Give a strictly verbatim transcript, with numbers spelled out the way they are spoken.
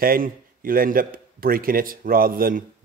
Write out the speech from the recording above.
ten, you'll end up breaking it rather than